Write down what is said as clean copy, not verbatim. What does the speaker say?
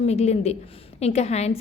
మిగిలింది. ఇంకా హ్యాండ్స్.